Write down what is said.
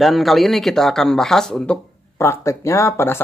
Dan kali ini kita akan bahas untuk prakteknya pada saat.